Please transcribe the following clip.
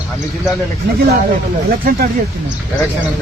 అన్ని జిల్లాలు ఎలక్షన్. అన్ని జిల్లాలు ఎలక్షన్ స్టార్ట్ చేస్తున్నాం. ఎలక్షన్.